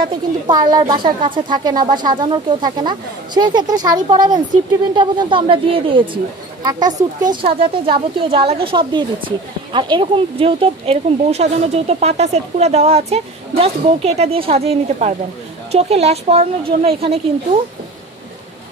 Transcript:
কিন্তু পার্লার বাসার কাছে থাকে না বা সাজানোর কেউ থাকে না, সেই ক্ষেত্রে শাড়ি পরাবেন, সিফটি পিনটা পর্যন্ত আমরা দিয়ে দিয়েছি। একটা সুটকেস সাজাতে যাবতীয় যা লাগে সব দিয়ে দিচ্ছি। আর এরকম যেহেতু এরকম বউ সাজানো যেহেতু পাতা সেট পুরো দেওয়া আছে, জাস্ট বউকে এটা দিয়ে সাজিয়ে নিতে পারবেন। চোখে ল্যাশ পরানোর জন্য এখানে কিন্তু।